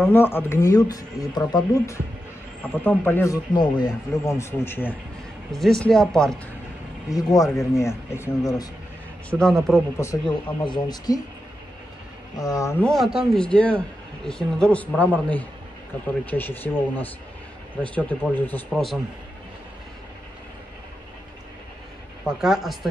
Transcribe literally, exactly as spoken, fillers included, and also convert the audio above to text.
Равно отгниют и пропадут, а потом полезут новые в любом случае. Здесь леопард, ягуар вернее, эхинодорус. Сюда на пробу посадил амазонский. А, ну а там везде эхинодорус мраморный, который чаще всего у нас растет и пользуется спросом. Пока остается.